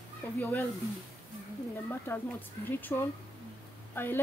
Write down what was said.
Of your well-being in the matters not spiritual. I.